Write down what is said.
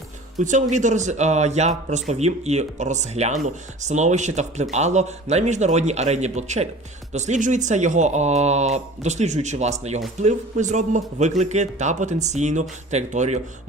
У цьому відео я розповім і розгляну становище та вплив Aleo на міжнародній арені блокчейну. Досліджуючи власне його вплив, ми зробимо виклики та потенційну траєкторію.